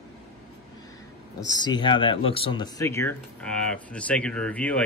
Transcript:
Let's see how that looks on the figure. For the sake of the review, I